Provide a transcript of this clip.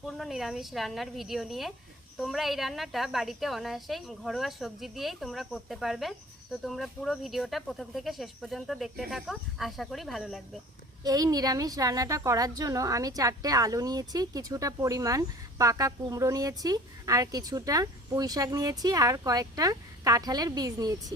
সম্পূর্ণ নিরামিষ রান্নার ভিডিও নিয়ে। তোমরা এই রান্নাটা বাড়িতে অনায়াসেই ঘরোয়া সবজি দিয়েই তোমরা করতে পারবে। তো তোমরা পুরো ভিডিওটা প্রথম থেকে শেষ পর্যন্ত দেখতে থাকো, আশা করি ভালো লাগবে। এই নিরামিষ রান্নাটা করার জন্য আমি 4টে আলু নিয়েছি, কিছুটা পরিমাণ পাকা কুমড়ো নিয়েছি, আর কিছুটা পুঁই শাক নিয়েছি, আর কয়েকটা কাঁঠালের বীজ নিয়েছি।